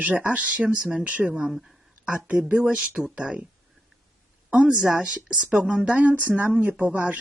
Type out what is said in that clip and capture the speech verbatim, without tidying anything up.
Że aż się zmęczyłam, a ty byłeś tutaj. On zaś, spoglądając na mnie poważnie,